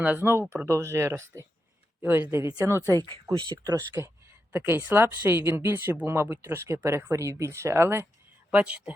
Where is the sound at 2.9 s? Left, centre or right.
Right.